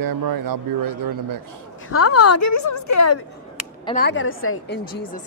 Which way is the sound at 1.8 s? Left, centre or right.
Left.